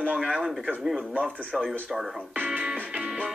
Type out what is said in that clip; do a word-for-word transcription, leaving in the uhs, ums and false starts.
Long Island because we would love to sell you a starter home.